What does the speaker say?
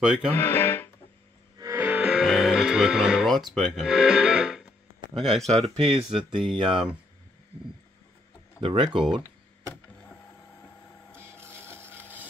Speaker, and it's working on the right speaker. Okay, so it appears that the record